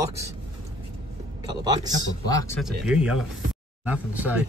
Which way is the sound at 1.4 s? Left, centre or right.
Centre.